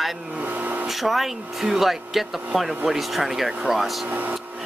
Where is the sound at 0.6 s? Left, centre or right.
Right.